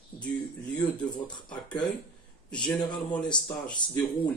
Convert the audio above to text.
Du lieu de votre accueil. Généralement, les stages se déroulent.